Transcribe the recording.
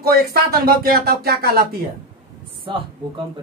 को एक साथ अनुभव किया जाता है क्या कहलाती है? सह भूकंप।